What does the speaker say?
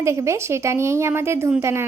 দেখবে সেটা নিয়েই আমাদের ধুমতানা।